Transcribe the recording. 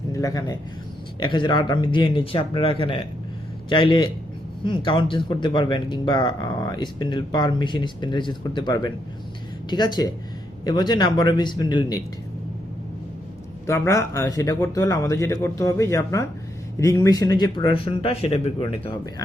Spindle এখানে 1008 আমি দিয়ে নিচ্ছি। আপনারা এখানে চাইলে কাউন্ট চেঞ্জ করতে পারবেন কিংবা spindle per machine spindle change করতে পারবেন, ঠিক আছে। এবার হচ্ছে number of spindle need. তো আমরা সেটা করতে হলে আমাদের যেটা করতে হবে যে আপনার রিং মেশিনের যে প্রোডাকশনটা সেটা বের করে নিতে হবে।